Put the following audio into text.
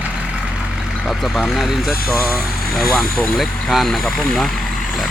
ปรับสภาพหน้าดินเสร็จก็ได้วางโครงเหล็กคานนะครับผมนะและ